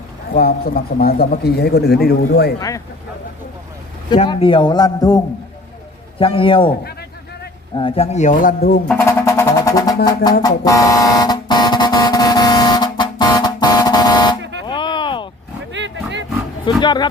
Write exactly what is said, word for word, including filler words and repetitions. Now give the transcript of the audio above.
ความสมัครสมานสามัคคีให้คนอื่นได้ดูด้วย ช่างเดี่ยวลั่นทุ่ง ช่างเอียว อ่าช่างเอี่ยวลั่นทุ่ง ขอบคุณมากครับขอบคุณ โอ้ สุดยอดครับ